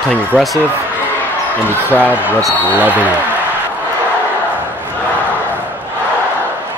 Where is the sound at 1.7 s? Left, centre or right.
Right.